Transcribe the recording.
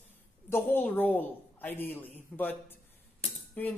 The whole roll, ideally, but you can